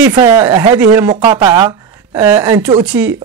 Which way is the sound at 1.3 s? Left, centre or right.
Centre.